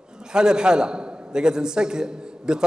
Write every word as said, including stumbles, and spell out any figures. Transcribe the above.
بحالة بحالة. دقات نساك.